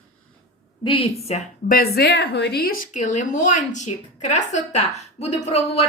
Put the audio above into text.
Дивіться, безе, горішки, лимончик, красота. Буду пробувати.